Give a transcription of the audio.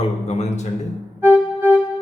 గమనించండి.